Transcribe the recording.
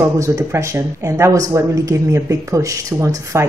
Struggles with depression, and that was what really gave me a big push to want to fight.